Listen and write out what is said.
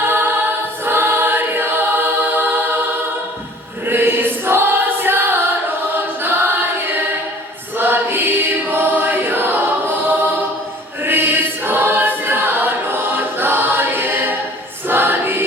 Царя. Христос ся рождає, славімо Його. Христос ся рождає, славімо.